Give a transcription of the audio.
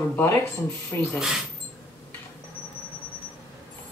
Buttocks and freeze it.